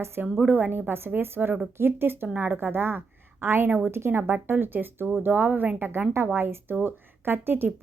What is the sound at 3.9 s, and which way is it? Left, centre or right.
A woman's voice, right.